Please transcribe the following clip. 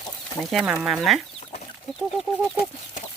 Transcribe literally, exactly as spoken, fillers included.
ไม่ใช่มัมมัมนะ กุ๊กกุ๊กกุ๊กกุ๊กกุ๊ก